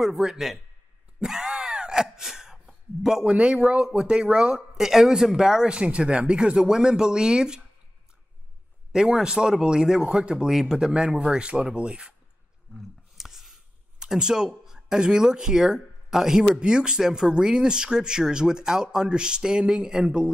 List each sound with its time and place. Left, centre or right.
0.0 s speech: centre
1.2 s wail: centre
3.3 s speech: right
8.9 s speech: centre
13.2 s a sound: centre
16.5 s speech: centre